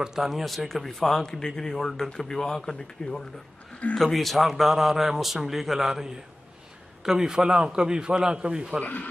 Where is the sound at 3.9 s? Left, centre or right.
Centre.